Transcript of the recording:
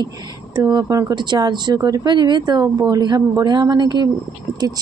ତ ଆପଣଙ୍କର ଚାର୍ଜ କରିପାରିବେ। ତ ବଢ଼ିଆ ବଢ଼ିଆ, ମାନେ କି କିଛି।